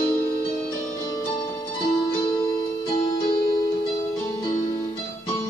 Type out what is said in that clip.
(no speech)